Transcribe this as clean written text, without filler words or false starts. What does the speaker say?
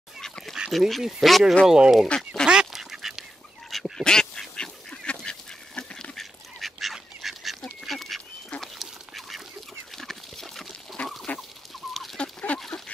Leave me fingers alone.